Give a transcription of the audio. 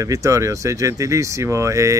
Vittorio, sei gentilissimo e